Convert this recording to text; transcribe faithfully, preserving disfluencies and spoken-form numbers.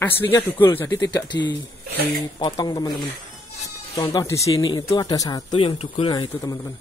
Aslinya dugul, jadi tidak di, dipotong teman-teman. Contoh di sini itu ada satu yang dugul, nah itu teman-teman.